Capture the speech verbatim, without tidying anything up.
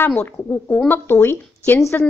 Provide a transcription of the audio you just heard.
Một cú, cú móc túi khiến dân.